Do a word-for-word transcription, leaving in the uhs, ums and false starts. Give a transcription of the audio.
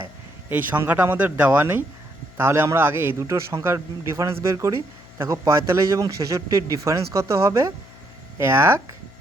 এই সংখ্যাটা আমাদের দেওয়া নেই, তাহলে আমরা আগে এই দুটো সংখ্যার ডিফারেন্স বের করি। দেখো, পঁয়তাল্লিশ এবং ছেষট্টির ডিফারেন্স কত হবে? এক।